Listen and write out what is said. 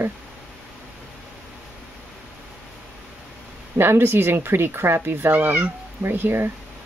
Now I'm just using pretty crappy vellum right here.